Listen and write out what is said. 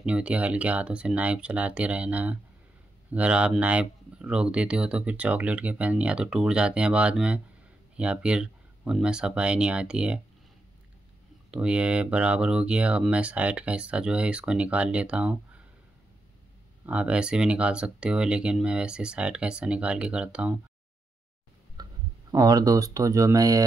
नहीं होती है, हल्के हाथों से नाइफ चलाते रहना है। अगर आप नाइफ रोक देते हो तो फिर चॉकलेट के पेन या तो टूट जाते हैं बाद में, या फिर उनमें सफाई नहीं आती है। तो ये बराबर हो गया। अब मैं साइड का हिस्सा जो है इसको निकाल लेता हूँ। आप ऐसे भी निकाल सकते हो, लेकिन मैं वैसे साइड का हिस्सा निकाल के करता हूँ। और दोस्तों जो मैं ये